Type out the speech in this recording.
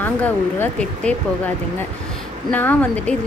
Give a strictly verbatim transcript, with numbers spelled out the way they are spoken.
மாங்காய் ஊறுகாய் கெட்டே போகாதுங்க. நான் வந்துட்டு இதில்.